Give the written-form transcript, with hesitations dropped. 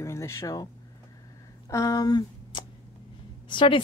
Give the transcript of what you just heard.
Doing the show. Started.